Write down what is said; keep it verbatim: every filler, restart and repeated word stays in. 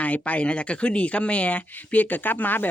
ายไปนะจ๊ะก็คือดีกับแม่พี่เอสก็กลับมาแบบ